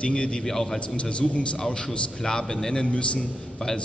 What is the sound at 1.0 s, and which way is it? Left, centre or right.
Speech, left.